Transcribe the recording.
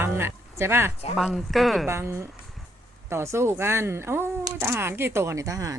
งอะใช่ป่ะ บังเกอร์ ที่บัง ต่อสู้กัน โอ้ทหารกี่ตัวเนี่ยทหาร